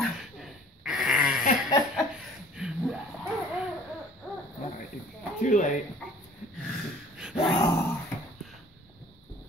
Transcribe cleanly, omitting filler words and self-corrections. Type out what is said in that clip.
All right, too late.